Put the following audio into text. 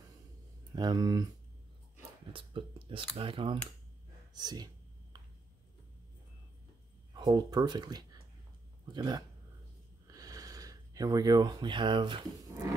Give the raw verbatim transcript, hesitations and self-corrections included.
Um, let's put this back on. Let's see. Hold perfectly. Look at that. Here we go. We have